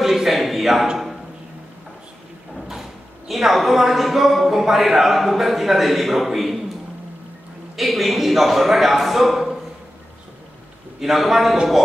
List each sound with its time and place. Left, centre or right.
0.0 s a sound: centre
2.7 s speech: centre
7.7 s speech: centre
11.0 s speech: centre